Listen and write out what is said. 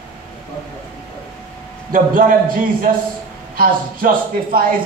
The blood of Jesus has justified.